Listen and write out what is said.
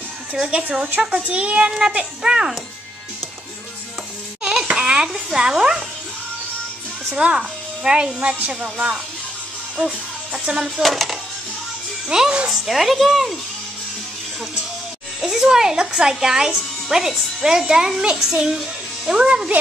Until it gets all chocolatey and a bit brown. And add the flour. It's a lot, very much of a lot. Oof, got some on the floor. Then stir it again. This is what it looks like, guys. When we're done mixing, it will have a bit